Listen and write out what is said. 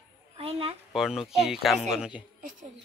होइन। पढ्नु कि काम गर्नु कि? यसरी।